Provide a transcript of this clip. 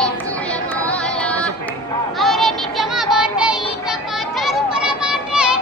फूल माला। अरे नीचवा बाटे ईटा पाथर, ऊपरा बाटे।